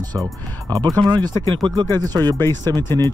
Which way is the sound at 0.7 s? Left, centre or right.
Right.